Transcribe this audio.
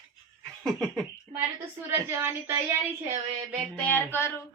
મારે તો સુરત જવાની તૈયારી છે, હવે બેગ તૈયાર કરું.